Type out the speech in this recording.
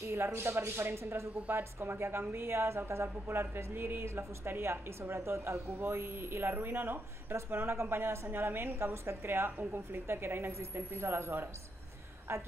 I la ruta per diferents centres ocupats, com aquí a Can Vies, el Casal Popular Tres Lliris, la Fusteria i sobretot el Cubó i la Ruïna, no?, respon a una campanya d'assenyalament que ha buscat crear un conflicte que era inexistent fins aleshores. Aquí.